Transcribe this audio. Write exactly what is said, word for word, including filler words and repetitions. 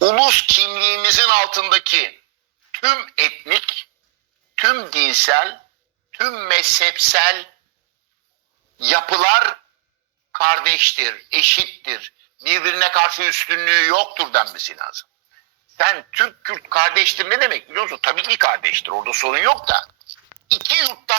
Ulus kimliğimizin altındaki tüm etnik, tüm dinsel, tüm mezhepsel yapılar kardeştir, eşittir, birbirine karşı üstünlüğü yoktur denmesi lazım. Sen Türk-Kürt kardeştir ne demek biliyor musun? Tabii ki kardeştir, orada sorun yok da. İki yurtta